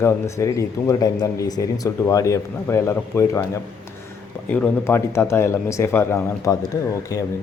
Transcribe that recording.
வந்து சரிடி தூங்குற டைம் தான்டி சரின்னு சொல்லிட்டு வாடி அப்படின்னா அப்புறம் எல்லோரும் போயிடுறாங்க. இவர் வந்து பாட்டி தாத்தா எல்லாமே சேஃபாக இருக்காங்களான்னு பார்த்துட்டு ஓகே அப்படின்னு.